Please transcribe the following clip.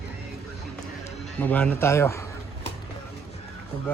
Baba na tayo. Baba.